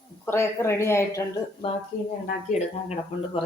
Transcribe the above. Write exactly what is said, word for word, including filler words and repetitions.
കുറേയൊക്കെ റെഡി ആയിട്ടുണ്ട്. ബാക്കി ഇനി ഉണ്ടാക്കിയെടുക്കാൻ കിടപ്പുണ്ട് കുറച്ച്.